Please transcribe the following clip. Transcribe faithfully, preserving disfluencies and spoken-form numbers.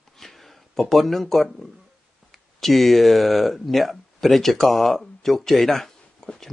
ប្រពន្ធនឹងគាត់ជាអ្នកពាណិជ្ជករជោគជ័យណាស់គាត់។